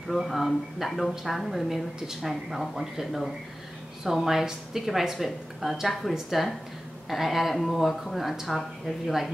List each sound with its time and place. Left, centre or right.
0.1 s a woman's voice: centre